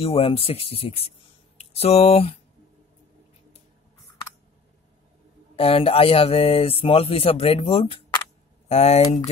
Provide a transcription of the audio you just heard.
UM66. So, and I have a small piece of breadboard, and